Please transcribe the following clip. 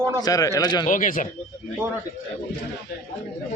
Sir ఎలా చూడండి. Okay sir.